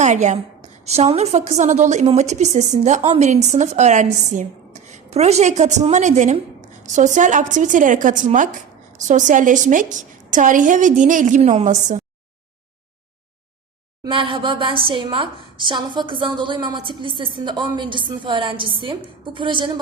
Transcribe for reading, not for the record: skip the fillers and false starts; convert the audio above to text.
Meryem. Şanlıurfa Kız Anadolu İmam Hatip Lisesi'nde 11. sınıf öğrencisiyim. Projeye katılma nedenim sosyal aktivitelere katılmak, sosyalleşmek, tarihe ve dine ilgimin olması. Merhaba, ben Şeyma. Şanlıurfa Kız Anadolu İmam Hatip Lisesi'nde 11. sınıf öğrencisiyim. Bu projenin